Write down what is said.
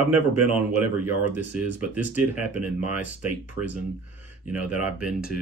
I've never been on whatever yard this is, but this did happen in my state prison, you know, that I've been to.